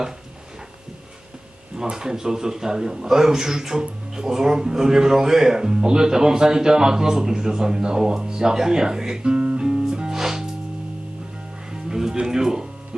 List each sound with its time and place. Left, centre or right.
1.7 s a man's voice: centre
9.6 s music: centre
11.7 s music: centre